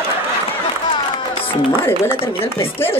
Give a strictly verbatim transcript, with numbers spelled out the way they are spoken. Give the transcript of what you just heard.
Su madre, huele a terminal pesquero.